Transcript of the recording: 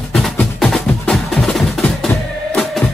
(no speech)